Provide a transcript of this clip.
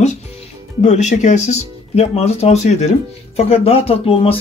Böyle şekersiz yapmanızı tavsiye ederim. Fakat daha tatlı olması